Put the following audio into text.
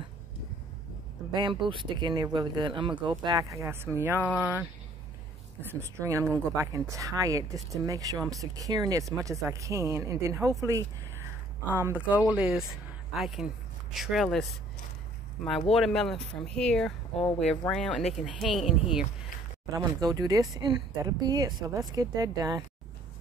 The bamboo stick in there really good. I'm gonna go back. I got some yarn and some string. I'm gonna go back and tie it just to make sure I'm securing it as much as I can. And then hopefully, the goal is I can trellis my watermelon from here all the way around, and they can hang in here. But I'm gonna go do this and that'll be it. So let's get that done.